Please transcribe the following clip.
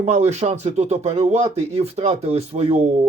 Мали шанси тут оперувати і втратили свою.